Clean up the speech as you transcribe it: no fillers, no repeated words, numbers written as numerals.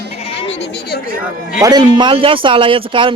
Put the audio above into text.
पाटील, माल जास्त आला याचं कारण?